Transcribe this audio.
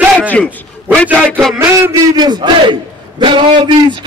Statutes which I command thee this day, that all these